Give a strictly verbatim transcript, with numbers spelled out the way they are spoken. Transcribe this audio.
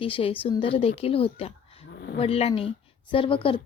अतिशय सुंदर देखील होत्या. वडिलांनी सर्व.